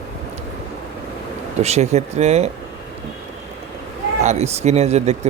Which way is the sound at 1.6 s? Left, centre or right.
Right.